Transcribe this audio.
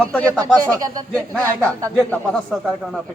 फक्त जे तपास जे नाही, ऐका, जे तपासात सहकार्य करणं.